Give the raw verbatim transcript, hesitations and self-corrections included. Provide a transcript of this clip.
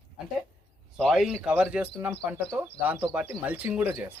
అంటే సాయిల్ని కవర్ చేస్తున్నాం పంటతో, దాంతోపాటు మల్చింగ్ కూడా చేస్తాం.